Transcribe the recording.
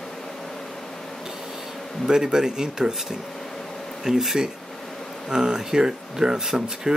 Very, very interesting. And you see here there are some screws.